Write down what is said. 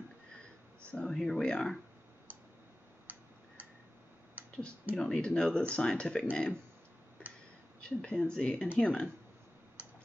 So here we are. Just, you don't need to know the scientific name. Chimpanzee and human.